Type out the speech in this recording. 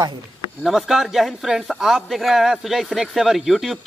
नमस्कार, जय हिंद फ्रेंड्स, आप देख रहे हैं सुजय स्नेक सेवर यूट्यूब।